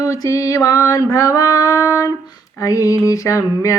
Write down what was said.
शुचिवान् भवान्। अयि निशम्य।